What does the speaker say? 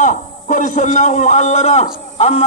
Kori sennaxu Alla da. Amma.